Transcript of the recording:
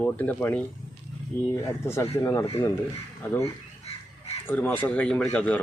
ബോട്ടിന്റെ പണി ഈ അടുത്ത സ്ഥലത്ത് തന്നെ നടക്കുന്നുണ്ട്. അതും ഒരു മാസമൊക്കെ കഴിയുമ്പോഴേക്കും അത് ഇറങ്ങും.